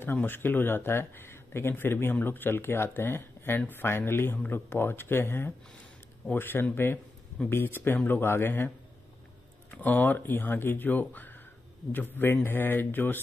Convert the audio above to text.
इतना मुश्किल हो जाता है, लेकिन फिर भी हम लोग चल के आते हैं। एंड फाइनली हम लोग पहुंच गए हैं ओशन पे, बीच पे हम लोग आ गए हैं। और यहाँ की जो विंड है, जो